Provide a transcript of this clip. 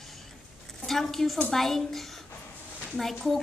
Thank you for buying my Coke.